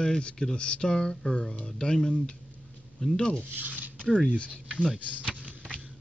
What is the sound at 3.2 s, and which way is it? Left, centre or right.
Speech, left.